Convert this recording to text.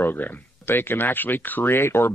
Program. They can actually create or